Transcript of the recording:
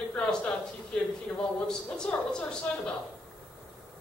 Nickrouse.tk, the king of all websites. What's our site about?